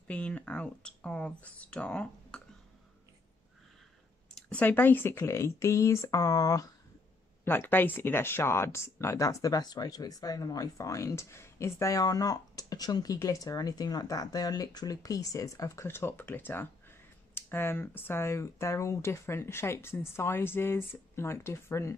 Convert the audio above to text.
Been out of stock. So basically these are like, basically they're shards. Like that's the best way to explain them, I find, is they are not a chunky glitter or anything like that. They are literally pieces of cut up glitter. So they're all different shapes and sizes, like different.